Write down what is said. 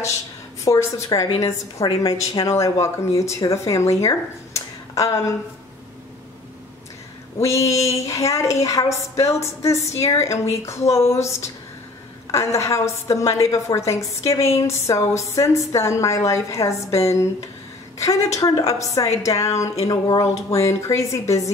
For subscribing and supporting my channel. I welcome you to the family here. We had a house built this year and we closed on the house the Monday before Thanksgiving. So since then, my life has been kind of turned upside down in a whirlwind, crazy busy.